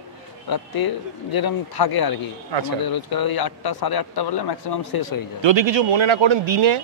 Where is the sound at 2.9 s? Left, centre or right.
Left.